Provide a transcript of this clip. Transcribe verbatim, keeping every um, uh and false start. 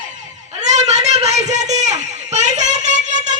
અરે મને પૈસા દે, પૈસા હતા એટલે.